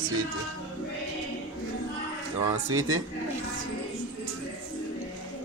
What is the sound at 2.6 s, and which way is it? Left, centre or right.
Speech, right.